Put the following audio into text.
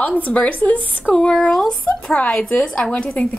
Dogs versus Squirrels surprises. I want to thank the